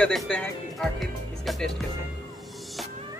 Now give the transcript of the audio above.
देखते हैं कि आखिर इसका टेस्ट कैसे है।